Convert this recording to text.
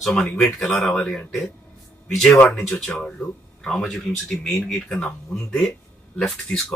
So మన ఈవెంట్కి ఎలా రావాలి అంటే, విజయవాడ నుంచి వచ్చేవాళ్ళు Ramoji film city main gate కన్నా ముందే లెఫ్ట్ తీసుకోవాలి.